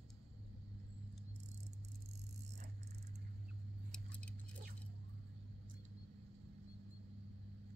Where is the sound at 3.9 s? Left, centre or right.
Centre.